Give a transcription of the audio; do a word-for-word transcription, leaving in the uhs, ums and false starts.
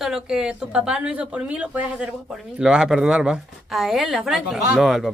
Lo que tu papá no hizo por mí, lo puedes hacer vos por mí. ¿Lo vas a perdonar, va? A él, a Franklin. No, al papá.